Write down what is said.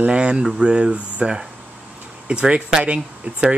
Land Rover. It's very exciting. It's very